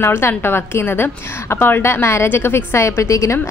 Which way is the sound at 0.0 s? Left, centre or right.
Left.